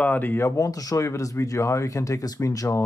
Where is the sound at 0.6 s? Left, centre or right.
Left.